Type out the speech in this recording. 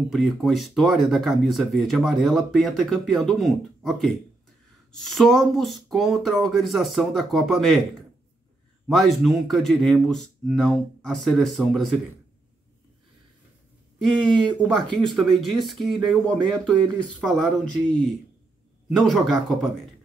Cumprir com a história da camisa verde e amarela, pentacampeã do mundo. Ok. Somos contra a organização da Copa América, mas nunca diremos não à seleção brasileira. E o Marquinhos também disse que em nenhum momento eles falaram de não jogar a Copa América.